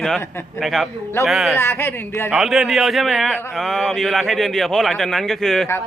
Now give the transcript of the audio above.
เนอะนะครับ เรามีเวลาแค่1 เดือน อ๋อเดือนเดียวใช่ไหมฮะอ๋อมีเวลาแค่เดือนเดียวเพราะหลังจากนั้นก็คือ ครับ